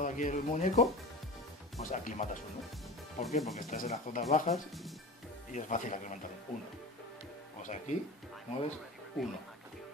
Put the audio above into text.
Aquí el muñeco, pues aquí matas uno. ¿Por qué? Porque estás en las cotas bajas y es fácil aclimatar uno. Pues aquí mueves uno.